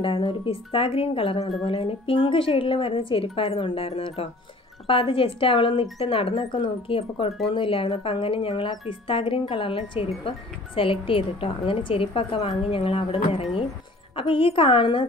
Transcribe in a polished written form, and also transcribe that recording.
ഉണ്ടായിരുന്ന ഒരു പിസ്ത ഗ്രീൻ കളറും അതുപോലെ തന്നെ പിങ്ക് ഷെയ്ഡിലും വരുന്ന ചെരുപ്പായിരുന്നു ഉണ്ടായിരുന്നത് കേട്ടോ. അപ്പോൾ അത് ജസ്റ്റ് അവളൊന്ന് ഇട്ട് നടന്നൊക്കെ നോക്കി, അപ്പോൾ കുഴപ്പമൊന്നുമില്ലായിരുന്നു. അപ്പോൾ അങ്ങനെ ഞങ്ങൾ ആ പിസ്ത ഗ്രീൻ കളറിലെ ചെരുപ്പ് സെലക്ട് ചെയ്തിട്ടോ. അങ്ങനെ ചെരുപ്പൊക്കെ വാങ്ങി ഞങ്ങൾ അവിടെ നിന്ന് ഇറങ്ങി. അപ്പോൾ ഈ കാണുന്ന